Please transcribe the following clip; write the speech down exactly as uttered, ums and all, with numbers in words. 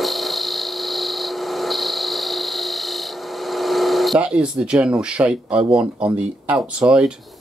That is the general shape I want on the outside.